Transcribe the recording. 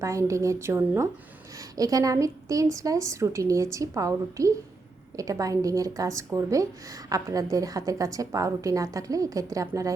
বাইন্ডিংয়ের জন্য। এখানে আমি 3 স্লাইস রুটি নিয়েছি, পাউরুটি। এটা বাইন্ডিংয়ের কাজ করবে। আপনাদের হাতের কাছে পাউরুটি না থাকলে এক্ষেত্রে আপনারা